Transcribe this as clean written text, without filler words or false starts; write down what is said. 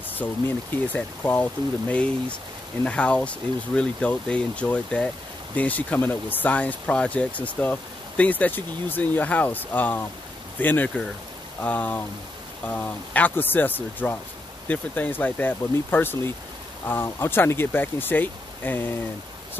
So me and the kids had to crawl through the maze in the house. It was really dope. They enjoyed that. Then she coming up with science projects and stuff, things that you can use in your house, vinegar, Alka-Seltzer drops, different things like that. But me personally, I'm trying to get back in shape, and so